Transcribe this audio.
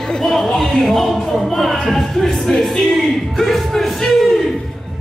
Walking home from my Christmas Eve, Christmas Eve.